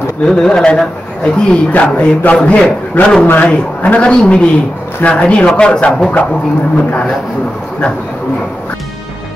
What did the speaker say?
หรืออะไรนะไอ้ที่จากไอ้ดอยสุเทพแล้วลงมาอีกอันนั้นก็ยิ่งไม่ดีนะไอ้นี่เราก็สั่งผู้กับผู้พิงดำเนินการแล้ว นะ